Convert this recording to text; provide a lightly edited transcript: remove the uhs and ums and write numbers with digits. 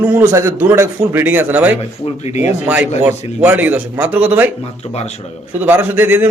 মুলু সাইজের দুটোটা ফুল ব্রিডিং আছে না ভাই? ভাই, ফুল ব্রিডিং আছে। ও মাই গড, কোয়ালিটি দর্শক। মাত্র কত ভাই? মাত্র 1200 টাকা ভাই। শুধু 1200 দিয়ে দিয়ে দিন।